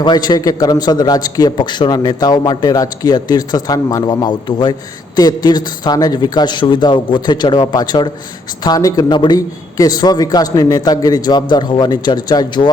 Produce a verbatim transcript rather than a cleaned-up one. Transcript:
કહેવાય છે કે કરમસદ રાજકીય પક્ષોના નેતાઓ માટે રાજકીય તીર્થસ્થાન માનવામાં આવતું હોય, તે તીર્થસ્થાને જ વિકાસ સુવિધાઓ ગોથે ચડવા પાછળ સ્થાનિક નબળી કે સ્વવિકાસની નેતાગીરી જવાબદાર હોવાની ચર્ચા જોવા.